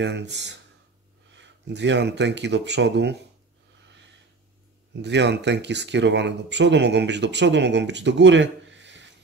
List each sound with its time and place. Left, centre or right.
0.0 s speech: right
5.0 s speech: right